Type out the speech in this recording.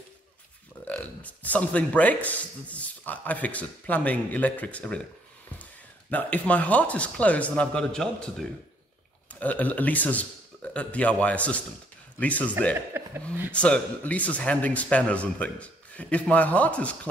Something breaks, I fix it. Plumbing, electrics, everything. Now, if my heart is closed and I've got a job to do, Lisa's DIY assistant. Lisa's there. So Lisa's handing spanners and things. If my heart is closed,